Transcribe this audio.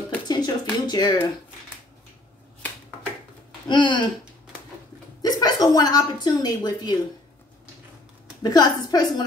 Potential future. This person gonna want an opportunity with you. Because this person want